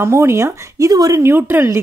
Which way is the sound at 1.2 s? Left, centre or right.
Right.